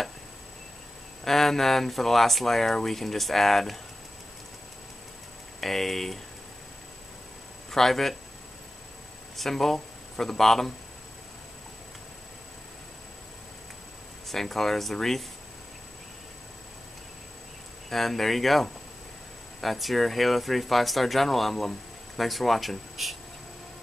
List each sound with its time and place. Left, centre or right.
1.2 s speech: centre
5.6 s speech: centre
7.7 s speech: centre
9.4 s speech: centre
14.2 s speech: centre
17.8 s speech: centre